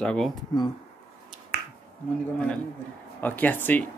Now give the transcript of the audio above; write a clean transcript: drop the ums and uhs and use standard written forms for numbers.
आएको। क्यास चाहिँ।